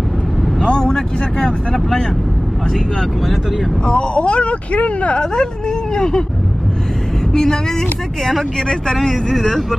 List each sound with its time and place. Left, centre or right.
0.7 s speech: left
3.8 s speech: left
5.2 s speech: left
7.3 s speech: centre